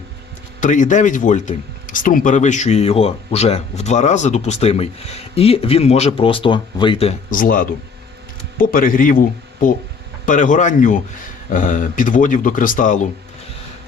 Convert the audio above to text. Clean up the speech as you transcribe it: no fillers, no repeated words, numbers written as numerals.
3,9 вольти. Струм перевищує його вже в два рази допустимий, і він може просто вийти з ладу. По перегріву, по перегоранню підводів до кристалу.